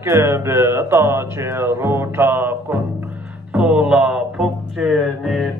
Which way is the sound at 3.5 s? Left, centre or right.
Centre.